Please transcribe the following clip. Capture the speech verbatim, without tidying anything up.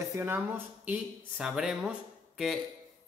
Seleccionamos y sabremos que